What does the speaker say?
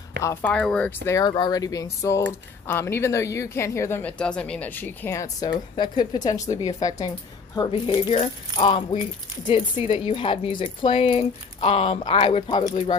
Fireworks, they are already being sold. And even though you can't hear them, it doesn't mean that she can't. So that could potentially be affecting her behavior. We did see that you had music playing. I would probably